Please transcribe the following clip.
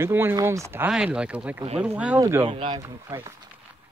You're the one who almost died like a little while ago. Alive in Christ.